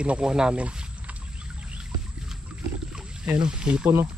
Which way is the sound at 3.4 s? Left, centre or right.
Right.